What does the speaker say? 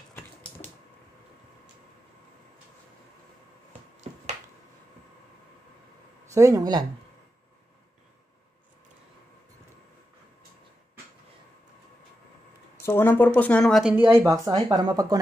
So, yun yung ilan. So, unang purpose nga ng ating DI box ay para mapag-connect.